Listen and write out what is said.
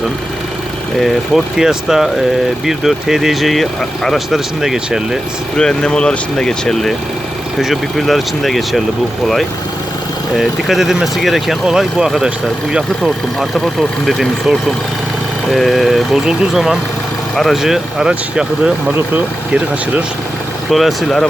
Ford Fiesta 1.4 TDC'yi araçlar için de geçerli. Citroen Nemo'lar için de geçerli. Peugeot Bipper'lar için de geçerli bu olay. Dikkat edilmesi gereken olay bu arkadaşlar. Bu yakıt hortum, ahtapot hortum dediğimiz hortum bozulduğu zaman araç yakıtı, mazotu geri kaçırır. Dolayısıyla araba